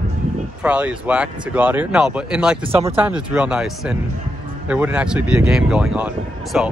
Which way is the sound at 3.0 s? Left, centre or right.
Centre.